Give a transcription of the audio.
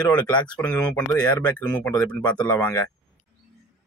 ஹீரோவில் clock spring remove பண்ணுறது, air bag remove பண்ணுறது எப்படின்னு பார்த்துடலாம் வாங்க.